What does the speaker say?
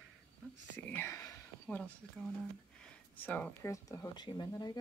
Let's see what else is going on. So here's the Ho Chi Minh that I got.